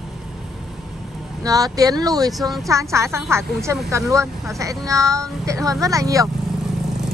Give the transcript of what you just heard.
Tiến lùi xuống sang trái sang phải cùng trên một cần luôn, nó sẽ tiện hơn rất là nhiều.